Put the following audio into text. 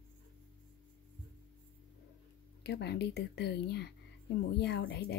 Các bạn đi từ từ nha, cái mũi dao đẩy đẩy.